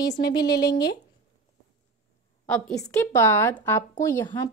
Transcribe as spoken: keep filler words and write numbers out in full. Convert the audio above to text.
Piece में भी ले लेंगे। अब इसके बाद आपको यहाँ।